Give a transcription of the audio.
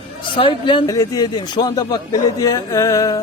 Sahiplen belediye değil. Şu anda bak belediye.